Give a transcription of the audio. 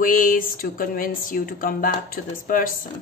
Ways to convince you to come back to this person.